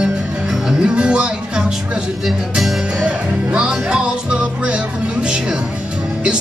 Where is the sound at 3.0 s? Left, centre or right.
Right.